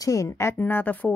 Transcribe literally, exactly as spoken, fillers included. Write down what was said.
Add another four.